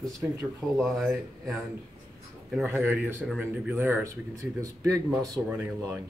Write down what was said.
The sphincter coli and interhyoideus intermandibularis, we can see this big muscle running along